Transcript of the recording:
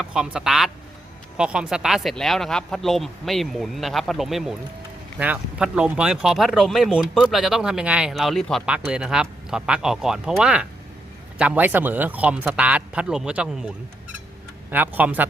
คอมสตาร์ท พอคอมสตาร์ทเสร็จแล้วนะครับ พัดลมไม่หมุนนะครับ พัดลมไม่หมุน นะพัดลมพอพัดลมไม่หมุนปุ๊บเราจะต้องทำยังไง เรารีบถอดปลั๊กเลยนะครับ ถอดปลั๊กออกก่อน เพราะว่า จำไว้เสมอคอมสตาร์ทพัดลมก็ต้องหมุน นะครับคอมส